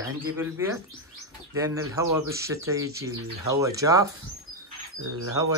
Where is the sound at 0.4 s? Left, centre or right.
Centre.